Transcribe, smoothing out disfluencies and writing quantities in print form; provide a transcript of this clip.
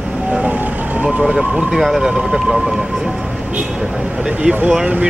తేడా ఉంది. బ్రహ్మోత్సవాలుగా పూర్తి కాలేదు, అదొకటే ప్రాబ్లం. కానీ అంటే ఈ 400.